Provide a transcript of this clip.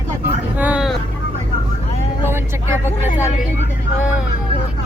पवन चक्क्या बघणं चालू आहे.